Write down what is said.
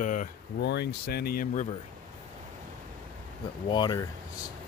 The roaring Santiam River. That water is